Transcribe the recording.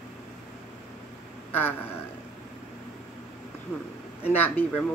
And not be removed.